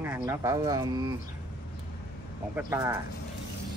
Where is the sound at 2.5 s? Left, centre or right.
Centre.